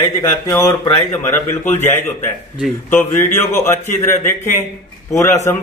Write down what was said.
दिखाते हैं और प्राइस हमारा बिल्कुल जायज होता है जी। तो वीडियो को अच्छी तरह देखें, पूरा।